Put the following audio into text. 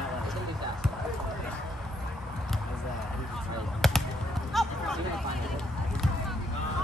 It's gonna be fast. See what the final is.